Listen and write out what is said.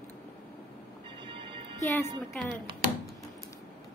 Yes, makan.